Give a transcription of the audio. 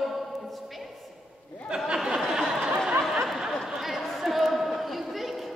It's fancy. And so you think,